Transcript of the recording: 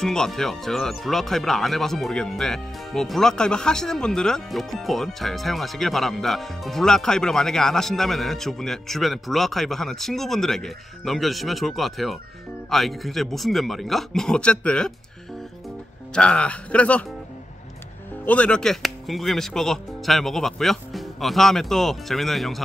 주는 것 같아요. 제가 블루아카이브를 안 해봐서 모르겠는데 뭐 블루아카이브 하시는 분들은 요 쿠폰 잘 사용하시길 바랍니다. 블루아카이브를 만약에 안 하신다면은 주변에 블루아카이브 하는 친구분들에게 넘겨주시면 좋을 것 같아요. 아, 이게 굉장히 모순된 말인가? 뭐 어쨌든 자, 그래서 오늘 이렇게 궁극의 미식버거 잘 먹어봤고요. 다음에 또 재밌는 영상.